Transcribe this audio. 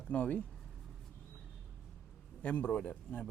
Lucknowi embroider.